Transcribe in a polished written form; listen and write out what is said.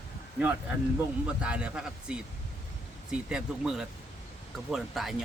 ยอดอันบงมันบ่ตายเลย พากันสีด สีดแทบทุกมื้อแล้ว ข้าวโพดมันตาย